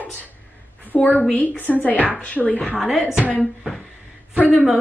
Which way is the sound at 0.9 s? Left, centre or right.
Left.